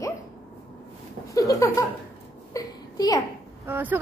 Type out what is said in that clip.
ठीक है। सो।